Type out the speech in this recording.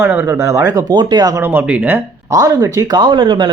அவர்கள் மேல வழக்கு போட்டே ஆகணும் அப்படின்னு ஆளுங்கட்சி காவலர்கள் மேல.